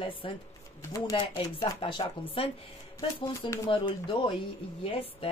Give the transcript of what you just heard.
Sunt bune exact așa cum sunt. Răspunsul numărul 2 este